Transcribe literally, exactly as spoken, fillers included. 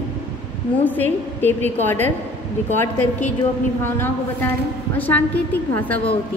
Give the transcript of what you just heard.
मुंह से tape recorder record करके जो अपनी भावनाओं को बता रहे हैं। और सांकेतिक भाषा वह होती।